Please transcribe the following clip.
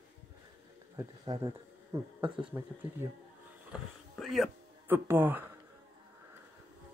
I decided, let's just make a video. But yep, football.